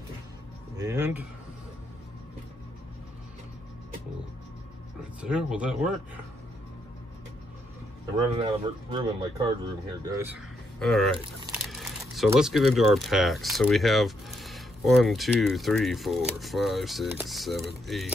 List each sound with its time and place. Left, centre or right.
0.7 s speech: centre
5.2 s speech: centre
8.4 s speech: centre